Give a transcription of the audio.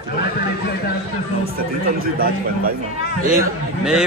Uns 70 anos de idade, pai, não vai não. E, meu.